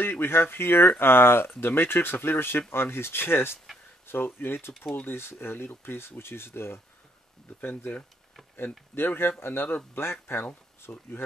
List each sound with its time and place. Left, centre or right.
0.0 s speech: left
2.7 s speech: left
8.9 s speech: left
10.3 s speech: left
10.9 s speech: left